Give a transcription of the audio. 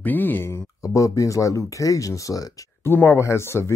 Being above beings like Luke Cage and such. Blue Marvel has severe